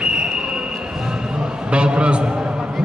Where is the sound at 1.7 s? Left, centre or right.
Right.